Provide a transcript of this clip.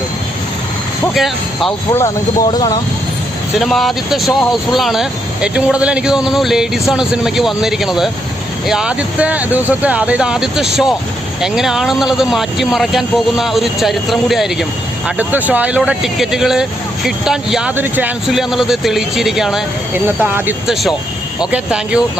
Okay, ഹൗസ്ഫുള്ളാണ്. നിങ്ങൾക്ക് board കാണാം. Cinema ആദ്യത്തെ ഷോ ഹൗസ്ഫുള്ളാണ്. ഏറ്റവും കൂടുതൽ എനിക്ക് തോന്നുന്നു ലേഡീസാണ് സിനിമയ്ക്ക് വന്നിരിക്കുന്നത്. ഈ ആദ്യത്തെ ദിവസത്തെ, അതായത് ആദ്യത്തെ ഷോ എങ്ങനെയാണെന്നുള്ളത് മാറ്റിമറയ്ക്കാൻ പോകുന്ന ഒരു ചരിത്രം കൂടിയായിരിക്കും. അടുത്ത ഷോയിലൂടെ ടിക്കറ്റുകൾ കിട്ടാൻ യാതൊരു ചാൻസും ഇല്ല എന്നുള്ളത് തെളിയിച്ചിരിക്കുകയാണ് ഇന്നത്തെ ആദ്യത്തെ show. Okay, thank you.